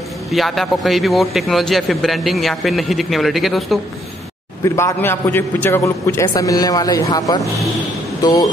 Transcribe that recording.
तो यहाँ पे आपको कहीं भी वो टेक्नोलॉजी या फिर ब्रांडिंग यहाँ पे नहीं दिखने वाले, ठीक है दोस्तों। फिर बाद में आपको जो पीछे का लुक कुछ ऐसा मिलने वाला है यहाँ पर। तो।